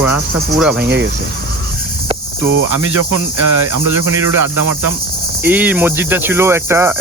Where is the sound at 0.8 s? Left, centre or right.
Right.